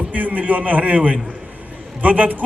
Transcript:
Півмільйона гривень. Додатково.